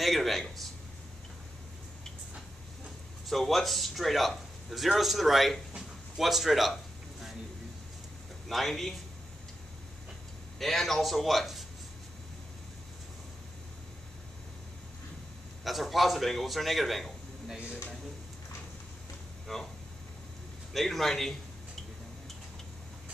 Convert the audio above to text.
Negative angles. So what's straight up? If zero's to the right, what's straight up? 90 degrees. 90. And also what? That's our positive angle. What's our negative angle? Negative 90. No. Negative 90.